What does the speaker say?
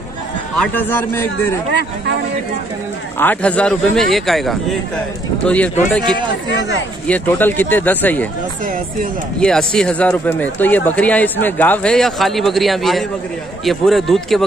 8,000 में एक दे रहे। 8,000 रुपये में एक आएगा। एक आएगा। तो ये टोटल कितने? 10 है ये। 10 है, 80,000। ये 80,000 रुपये में। तो ये बकरियां इसमें गाव है या खाली बकरियां भी है? ये पूरे दूध के।